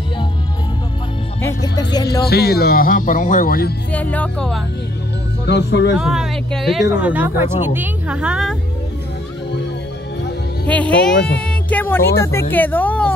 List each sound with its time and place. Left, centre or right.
1.4 s speech: centre
2.2 s speech: left
3.9 s speech: centre
5.5 s speech: left
5.9 s speech: centre
10.7 s speech: centre